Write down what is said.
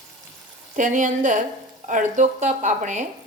તેની અંદર અડધો કપ આપણે